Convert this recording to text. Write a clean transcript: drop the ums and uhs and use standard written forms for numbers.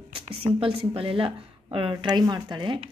Simple simple ಎಲ್ಲ try ಮಾಡ್ತಾಳೆ.